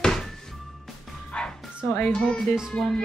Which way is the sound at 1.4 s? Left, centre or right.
Left.